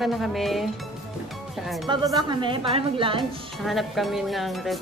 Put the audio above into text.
Na kami. Saan? Bababa kami para mag-lunch. Hanap kami ng